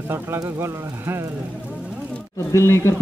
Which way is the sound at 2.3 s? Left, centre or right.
Left.